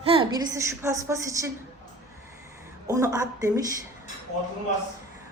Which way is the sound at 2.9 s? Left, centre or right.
Centre.